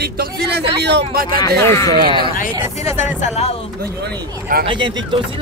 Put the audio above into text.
TikTok sí le ha salido bastante. Eso. Ahí sí le salen salados. No, Johnny. Ay, en TikTok sí.